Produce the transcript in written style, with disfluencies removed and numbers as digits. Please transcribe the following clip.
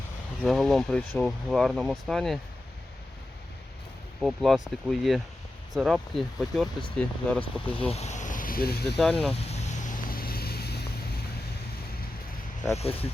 Загалом прийшов в гарному стані. По пластику є царапки, потертості. Зараз покажу більш детально. Так, ось.